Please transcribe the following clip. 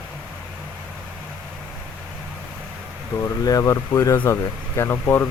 ধরলে আবার পইরা যাবে। কেন পড়বে?